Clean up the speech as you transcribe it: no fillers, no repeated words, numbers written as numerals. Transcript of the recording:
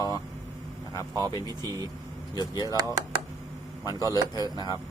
นะครับ พอเป็นพิธีหยดเยอะแล้ว มันก็เลอะเทอะนะครับ